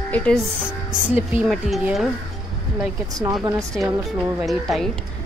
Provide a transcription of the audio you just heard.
It is slippy material, like it's not gonna stay on the floor very tight.